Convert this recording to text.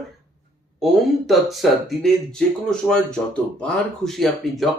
ওম তৎসৎ দিনের যে কোনো সময় যতবার খুশি আপনি জপ।